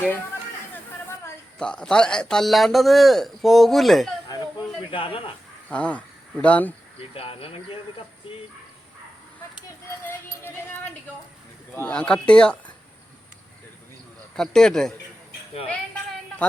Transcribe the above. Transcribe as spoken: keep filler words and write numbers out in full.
ത- ത- തല്ലാണ്ടത് പോകൂലേ? അതിപ്പോ വിടാനാണാ? ആ, വിടാൻ. വിടാനാണെങ്കിൽ അത് കത്തി. ഞാൻ കട്ട് ചെയ്യാ, കട്ട് ചെയ്യട്ടെ? വേണ്ട വേണ്ട.